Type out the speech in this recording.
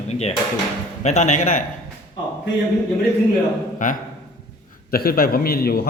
ตั้งแก่ประตูไปตอนไหนก็ได้ อ๋อพี่ยังไม่ได้ขึ้นเลยเหรอ ฮะ จะขึ้นไปผมมีอยู่